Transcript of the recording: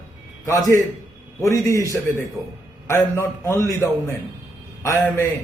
কাজের পরিধি হিসেবে দেখো। I am not only the woman, I am a